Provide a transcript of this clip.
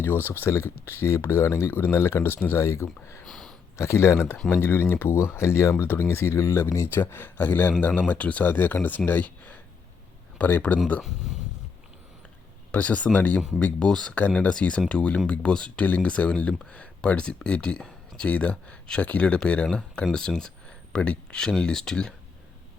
Joseph select ചെയ്യപ്പെടുകയാണെങ്കിൽ ഒരു നല്ല contestants ആയേക്കും. അഖിലാനന്ദ്, മഞ്ചിൽ വിരിഞ്ഞ പൂവ്, അല്ലിയാമ്പൽ തുടങ്ങിയ സീരിയലുകളിൽ അഭിനയിച്ച അഖിലാനന്ദാണ് മറ്റൊരു സാധ്യതാ കണ്ടസ്റ്റന്റായി പറയപ്പെടുന്നത്. പ്രശസ്ത നടിയും big boss Kannada season 2-ലും big boss Telugu 7-ലും participate ചെയ്ത ഷക്കീലയുടെ പേരാണ് കണ്ടസ്റ്റൻസ് പ്രഡിക്ഷൻ ലിസ്റ്റിൽ.